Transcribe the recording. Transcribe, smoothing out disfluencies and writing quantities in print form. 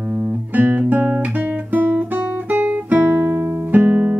(no speech)